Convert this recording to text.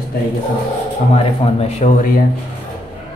इस तरीके से हमारे फ़ोन में शो हो रही है।